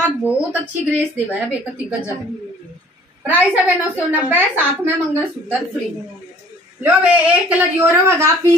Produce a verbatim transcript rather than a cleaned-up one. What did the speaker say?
बहुत अच्छी ग्रेस देवा है बे, कति गजब। प्राइस है नौ सौ नब्बे, साथ में मंगलसूत्र फ्री। लो बे एक कलर यो रहेगा।